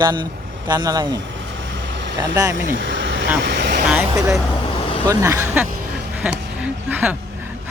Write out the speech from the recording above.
กันอะไรนี่ กันได้ไหมนี่อ้าวหายไปเลย ค้นหา